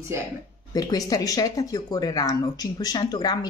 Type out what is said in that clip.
Insieme. Per questa ricetta ti occorreranno 500 g.